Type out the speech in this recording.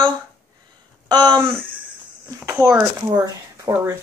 Poor, poor, poor Rich.